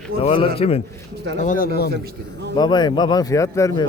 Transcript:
Davarlar kimin? Babalar babam. Babayın, baban fiyat vermiyor.